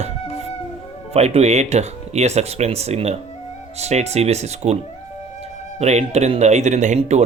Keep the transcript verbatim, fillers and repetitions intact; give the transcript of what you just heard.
Five to eight years experience in state C B S E school. ಅಂದರೆ ಎಂಟರಿಂದ ಐದರಿಂದ ಎಂಟು.